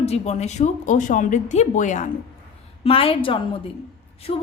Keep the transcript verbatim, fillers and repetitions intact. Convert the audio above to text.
জীবনে সুখ ও সমৃদ্ধি বয়ে আনুক। মায়ের জন্মদিন শুভ।